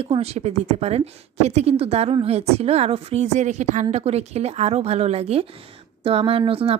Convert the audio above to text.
কোনো শেপে দিতে পারেন। খেতে কিন্তু দারুণ হয়েছিল। আরও ফ্রিজে রেখে ঠান্ডা করে খেলে আরও ভালো লাগে। তো আমার নতুন।